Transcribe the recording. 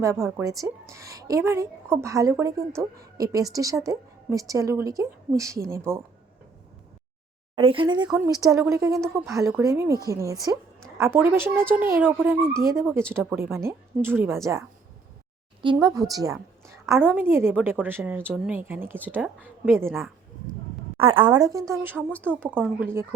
ব্যবহার করেছি। এবারে খুব ভালো করে কিন্তু এই পেস্টটির সাথে মিষ্টি আলুগুলিকে মিশিয়ে নেব। আর এখানে দেখুন মিষ্টি আলুগুলিকে কিন্তু খুব ভালো করে আমি মেখে নিয়েছি। আর পরিবেশনের জন্য এর ওপরে আমি দিয়ে দেবো কিছুটা পরিমাণে ঝুরি ভাজা কিংবা ভুজিয়া। আরও আমি দিয়ে দেবো ডেকোরেশনের জন্য এখানে কিছুটা বেদেনা। আর আবারও কিন্তু আমি সমস্ত উপকরণগুলিকে খুব